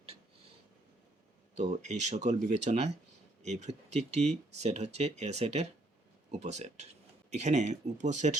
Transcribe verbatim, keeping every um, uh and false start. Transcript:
তো এই সকল বিবেচনায় এই প্রত্যেকটি সেট হচ্ছে এ সেটের উপসেট। এখানে উপসেট।